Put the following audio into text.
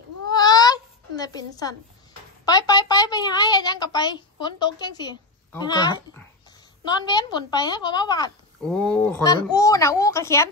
โอ้ย น่ะเป็นสั่น ไป ไป ไป ไปหาเฮ็ดหยังก็ไป ฝนตกจังสิ เอา หา ก็ นอนเว้นฝนไปให้เขามาวาด โอ้ ข่อย นั่นอู้น่ะ อู้กับแขน